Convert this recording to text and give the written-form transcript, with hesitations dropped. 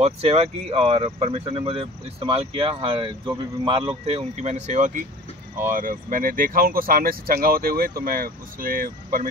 बहुत सेवा की और परमेश्वर ने मुझे इस्तेमाल किया। जो भी बीमार लोग थे उनकी मैंने सेवा की और मैंने देखा उनको सामने से चंगा होते हुए, तो मैं उसलिए परमेश्वर।